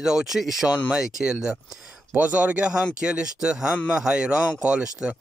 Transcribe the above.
Haydovchi ishonmay keldi. Bozorga ham kelishdi, hamma hayron qolishdi.